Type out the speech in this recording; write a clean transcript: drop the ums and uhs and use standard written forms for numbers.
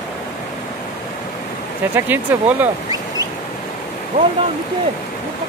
Chacha, खींच बोल। बोल नीचे।